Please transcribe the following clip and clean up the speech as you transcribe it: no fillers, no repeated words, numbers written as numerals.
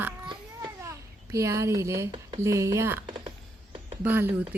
ဖျားတွေလည်းလေရဘာလို့။